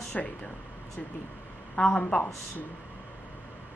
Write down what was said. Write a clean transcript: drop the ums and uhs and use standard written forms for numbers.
水的质地，然后很保湿。